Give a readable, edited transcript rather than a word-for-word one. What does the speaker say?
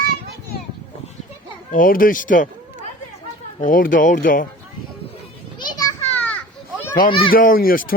Orada işte. Orada orada. Bir daha. Tamam, bir daha oynuyoruz.